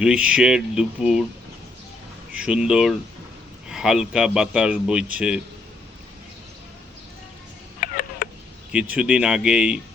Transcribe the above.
গ্রীষ্মের দুপুর, সুন্দর হালকা বাতাস বইছে। কিছুদিন আগেই।